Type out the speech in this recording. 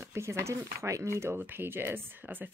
Because I didn't quite need all the pages as I